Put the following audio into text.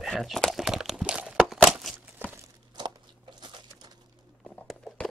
Patches.